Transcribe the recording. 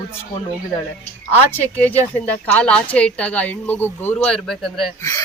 ಮುಚ್ಕೊಂಡು ಹೋಗಿದ್ದಾಳೆ. ಆಚೆ KGF ಇಂದ ಕಾಲು ಆಚೆ ಇಟ್ಟಾಗ ಹೆಣ್ಮಗು ಗೌರವ ಇರ್ಬೇಕಂದ್ರೆ.